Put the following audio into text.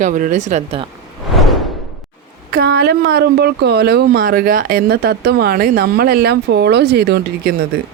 അവരുടെ ശ്രദ്ധ. കാലം മാറുമ്പോൾ കോലവും മാറുക എന്ന തത്വമാണ് നമ്മളെല്ലാം ഫോളോ ചെയ്തുകൊണ്ടിരിക്കുന്നത്.